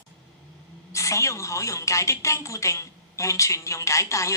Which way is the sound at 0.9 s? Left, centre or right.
Left.